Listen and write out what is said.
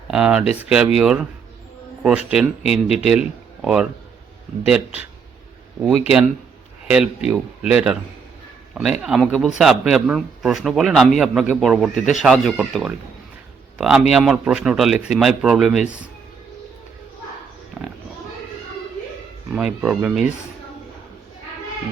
Describe your question in detail or that we can help you later. মানে আমাকে বলছে, আপনি আপনার প্রশ্ন বলেন, আমি আপনাকে পরবর্তীতে সাহায্য করতে পারি। তো আমি আমার প্রশ্নটা লিখছি, my problem is.